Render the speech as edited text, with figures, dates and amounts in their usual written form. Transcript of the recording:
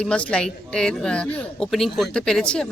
Must লাইটের opening করতে পেরেছি।